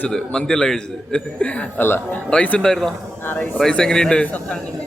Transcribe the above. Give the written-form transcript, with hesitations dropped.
മന്തിയല്ല കഴിച്ചത് അല്ല. റൈസ് ഉണ്ടായിരുന്നോ? റൈസ് എങ്ങനെയുണ്ട്?